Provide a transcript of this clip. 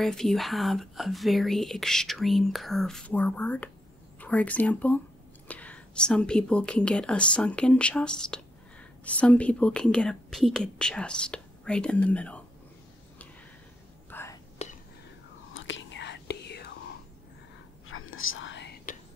If you have a very extreme curve forward, for example, some people can get a sunken chest, some people can get a peaked chest right in the middle. But looking at you from the side,